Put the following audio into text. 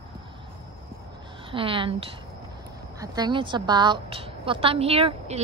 And I think it's about, what time here?